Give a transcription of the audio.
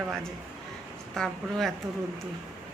বাজে, তারপরেও এত রোদ্দুর।